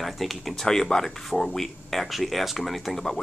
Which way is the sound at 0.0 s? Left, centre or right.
Centre.